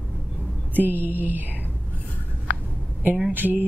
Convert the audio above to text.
The energy.